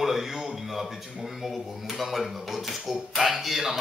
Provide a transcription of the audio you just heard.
Yo olingaka petit momi moko boye, momi yango alingaka yo te, siko okangi ye na.